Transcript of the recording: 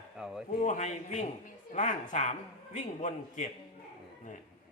เอาไว้ ผู้ให้วิ่งล่าง3วิ่งบน7นี่